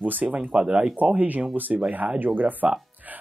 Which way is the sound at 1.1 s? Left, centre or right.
Right.